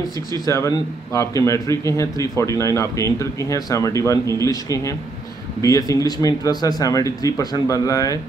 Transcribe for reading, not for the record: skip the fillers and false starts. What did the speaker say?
67 आपके मैट्रिक के हैं, 349 आपके इंटर के हैं, 71 इंग्लिश के हैं। BS English में इंटरेस्ट है, 73% बन रहा है।